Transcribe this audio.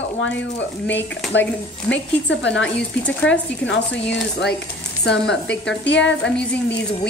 Want to make pizza but not use pizza crust, you can also use like some big tortillas. I'm using these wheat.